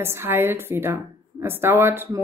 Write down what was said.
Es heilt wieder. Es dauert